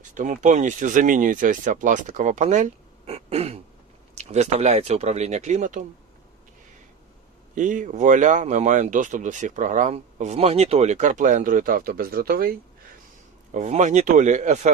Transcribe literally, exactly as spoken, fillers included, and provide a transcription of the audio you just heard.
Тому повністю замінюється ось ця пластикова панель, виставляється управління кліматом. І вуаля, ми маємо доступ до всіх програм. В магнітолі CarPlay, Android Auto бездротовий. В магнітолі F M.